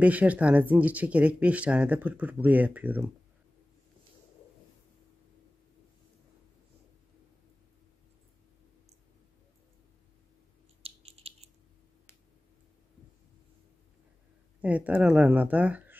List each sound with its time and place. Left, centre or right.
0.0 s speech: centre
10.8 s a sound: right
14.6 s speech: centre